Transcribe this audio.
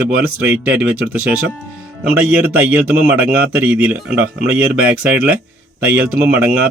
ഇതുപോലെ സ്ട്രെയിറ്റ് ആയിട്ട് വെച്ചെടുത്ത ശേഷം നമ്മുടെ ഈ ഒരു തയ്യൽ തുമ്പ് മടങ്ങാത്ത രീതിയിൽ കണ്ടോ, നമ്മൾ ഈ ഒരു ബാക്ക് സൈഡിലെ തയ്യൽ തുമ്പ് മടങ്ങാത്ത